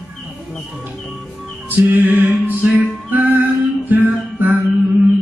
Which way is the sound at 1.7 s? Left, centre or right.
Right.